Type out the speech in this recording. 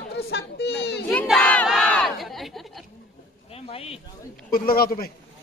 शक्ति जिंदाबाद। लगा तो भाई।